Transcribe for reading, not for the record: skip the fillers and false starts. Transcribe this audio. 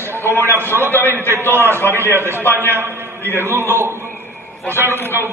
Como en absolutamente todas las familias de España y del mundo, os han.